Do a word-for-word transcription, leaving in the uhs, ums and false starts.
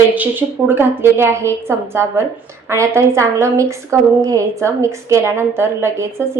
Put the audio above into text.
वेलचीची पूड घातलेली आहे एक चमचाभर आणि आता हे चांगलं मिक्स करून घ्यायचं. मिक्स केल्यानंतर लगेचच.